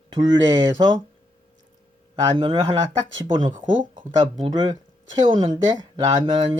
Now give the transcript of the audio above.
둘레에서 라면을 하나 딱 집어넣고 거기다 물을 채우는데 라면.